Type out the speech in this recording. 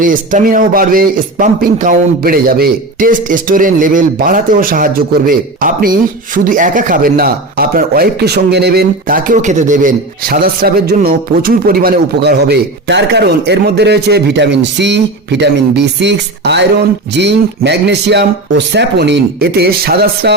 স্ট্যামিনাও বাড়বে, স্পাম্পিং কাউন্ট বেড়ে যাবে, টেস্টোস্টেরন লেভেল বাড়াতেও সাহায্য করবে। আপনি শুধু একা খাবেন না, আপনার ওয়াইফকে সঙ্গে নেবেন, তাকেও খেতে দেবেন। সাদা স্রাবের জন্য প্রচুর পরিমাণে উপকার হবে। তার কারণ এর মধ্যে রয়েছে vitamin C, vitamin B6, iron, zinc, magnesium ও স্যাপোনিন। এতে সাদা স্রাব।